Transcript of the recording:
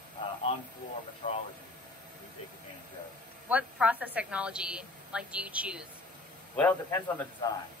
On-floor metrology we take advantage of. What process technology do you choose? Well, it depends on the design.